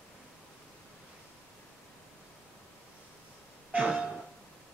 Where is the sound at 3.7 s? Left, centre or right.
Right.